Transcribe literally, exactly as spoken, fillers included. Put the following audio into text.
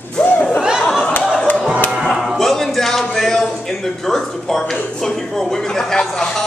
Well-endowed male in the girth department looking for a woman that has a high.